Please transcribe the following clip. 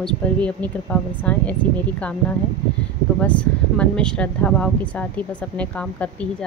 मुझ पर भी अपनी कृपा बरसाएं, ऐसी मेरी कामना है। तो बस मन में श्रद्धा भाव के साथ ही बस अपने काम करती ही जा।